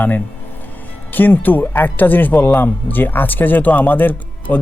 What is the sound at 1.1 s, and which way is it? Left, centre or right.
Speech, left.